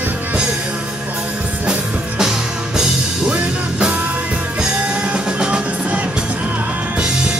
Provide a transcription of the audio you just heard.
Again for the second time. When I die again for the second time.